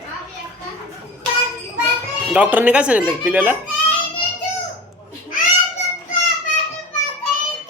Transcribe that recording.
डॉक्टरने काय सांगितलं पिल्याला?